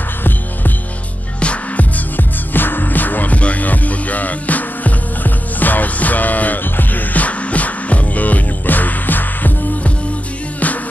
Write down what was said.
One thing I forgot. Southside, I love you, baby.